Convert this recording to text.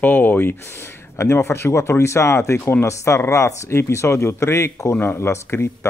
Poi andiamo a farci quattro risate con Star Rats episodio 3 con la scritta.